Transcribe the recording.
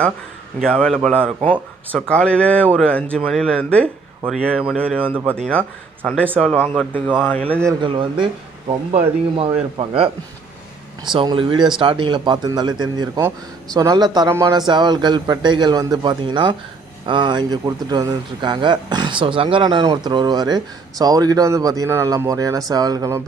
இங்கே அவைலபிளாக இருக்கும். ஸோ காலையிலே ஒரு 5 மணிலேருந்து ஒரு 7 மணி வரையும் வந்து பார்த்திங்கன்னா சண்டை சேவல் வாங்குறதுக்கு இளைஞர்கள் வந்து ரொம்ப அதிகமாகவே இருப்பாங்க. ஸோ உங்களுக்கு வீடியோ ஸ்டார்டிங்கில் பார்த்துருந்தாலே தெரிஞ்சிருக்கும். ஸோ நல்ல தரமான சேவல்கள் பெட்டைகள் வந்து பார்த்திங்கன்னா இங்கே கொடுத்துட்டு வந்துட்டுருக்காங்க. ஸோ சங்கரண்ணன் ஒருத்தர் வருவார். ஸோ அவர்கிட்ட வந்து பார்த்திங்கன்னா நல்ல முறையான சேவல்களும்.